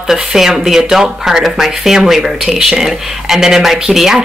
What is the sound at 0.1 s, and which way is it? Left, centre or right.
Speech, centre.